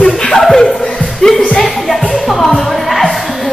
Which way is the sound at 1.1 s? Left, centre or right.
Centre.